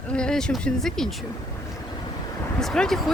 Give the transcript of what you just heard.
Я ще не закінчую. Насправді.